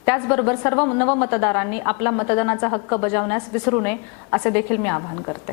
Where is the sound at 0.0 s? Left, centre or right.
Left.